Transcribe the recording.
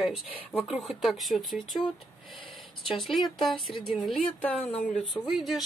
Вокруг и так все цветет. Сейчас лето, середина лета, на улицу выйдешь.